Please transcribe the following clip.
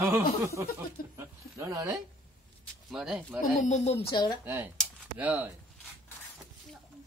Đó rồi đấy. Mở đây, mở đây. Bùm bùm bùm sợ đó. Đây. Rồi.